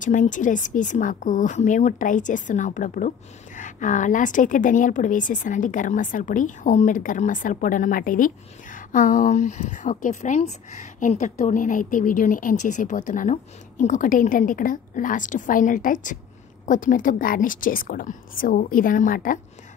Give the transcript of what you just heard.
మంచి రెసిపీస్ మాకు మేము ట్రై చేస్తున్నాం అప్పుడప్పుడు. లాస్ట్ అయితే ధనియాల పొడి వేసేసానండి, గరం మసాలా పొడి, హోమ్ మేడ్ గరం మసాలా పొడి అనమాట ఇది. ఓకే ఫ్రెండ్స్, ఎంతటితో నేనైతే వీడియోని ఎండ్ చేసేపోతున్నాను. ఇంకొకటి ఏంటంటే ఇక్కడ last final touch కొత్తిమీరతో గార్నిష్ చేసుకోవడం. సో ఇదనమాట.